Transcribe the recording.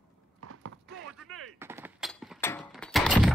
Throw a grenade!